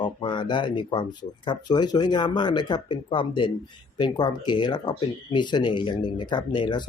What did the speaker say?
ออกมาได้มีความสวยครับ สวยสวยงามมากนะครับ เป็นความเด่นเป็นความเก๋แล้วก็เป็นมีเสน่ห์อย่างหนึ่งนะครับ ในลักษ